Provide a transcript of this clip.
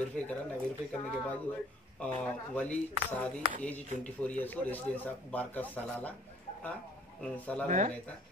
Verify करा ना। Verify करने के बाद Wali Sadi, age 24 years, residence of Barkas Salalah, Salalah में रहता।